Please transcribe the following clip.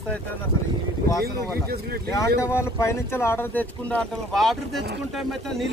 అవుతుంది అసలు ఈ వాసన వల్ల. అంటే వాళ్ళు పైనుంచి ఆర్డర్ తెచ్చుకుంటా అంటారు. ఆర్డర్ తెచ్చుకుంటే ఏమైతే నీళ్ళు.